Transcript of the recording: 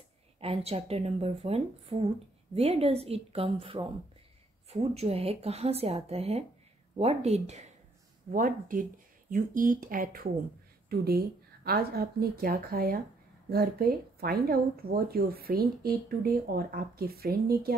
And chapter number 1, food, where does it come from? Food जो है कहाँ से आता है? What did you eat at home today? आज आपने क्या खाया घर पे? Find out what your friend ate today. और आपके फ्रेंड ने क्या